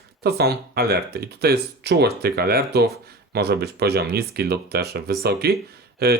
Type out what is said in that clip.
To są alerty. I tutaj jest czułość tych alertów. Może być poziom niski lub też wysoki.